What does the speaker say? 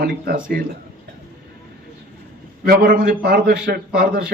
प्रामाणिकता असेल, व्यवहारामध्ये पारदर्शक.